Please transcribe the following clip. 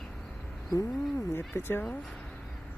예쁘죠?